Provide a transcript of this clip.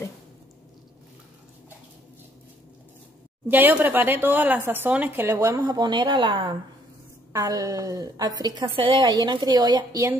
Ya yo preparé todas las sazones que le vamos a poner al fricasé de gallina criolla y en